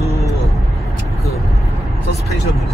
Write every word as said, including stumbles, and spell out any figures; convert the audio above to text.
그 서스펜션 문제.